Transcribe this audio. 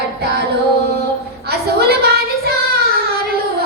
కట్టాలో అసువుల బానిసారులు.